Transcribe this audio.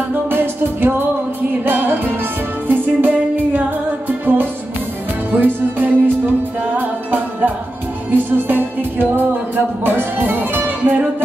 Χάνομαι στο 2000, στη συντέλεια του κόσμου, που ίσως δεν ιστούν τα πάντα, ίσως δεν κι ο χαμός μου. Με ρωτά.